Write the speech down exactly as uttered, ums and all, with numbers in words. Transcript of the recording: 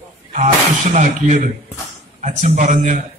ആകൃഷ്ടനാക്കിയത് അച്ഛൻ പറഞ്ഞ.